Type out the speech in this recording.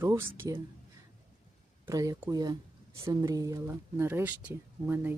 Перовськія, про яку я все мріяла, нарешті в мене.